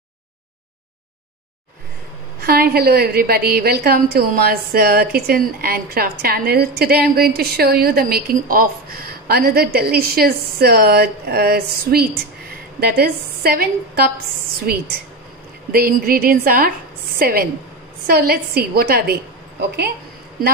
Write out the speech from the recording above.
Hi, hello everybody. Welcome to Uma's Kitchen and Craft channel. Today I'm going to show you the making of another delicious sweet, that is 7 cups sweet. The ingredients are 7. So let's see what are they. Okay. Now